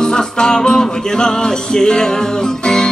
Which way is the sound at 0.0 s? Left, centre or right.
Centre.